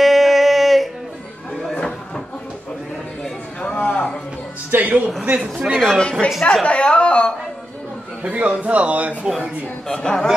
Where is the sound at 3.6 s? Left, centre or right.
Left.